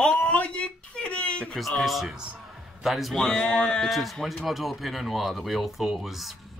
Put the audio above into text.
Oh, are you kidding? Because this is. That is one. It's a $25 Pinot Noir that we all thought was